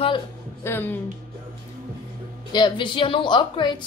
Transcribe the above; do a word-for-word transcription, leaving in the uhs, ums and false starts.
Hold. Øhm, ja, hvis I har nogle upgrades,